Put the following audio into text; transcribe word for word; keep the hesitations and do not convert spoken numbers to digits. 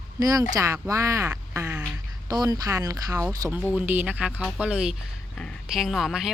เนื่องจากว่า ต้นพันธุ์เขาสมบูรณ์ดีนะคะเขาก็เลย แทงหน่อมาให้